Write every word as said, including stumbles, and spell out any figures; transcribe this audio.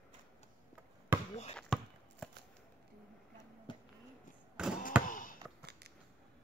What? Dude, you got another eight.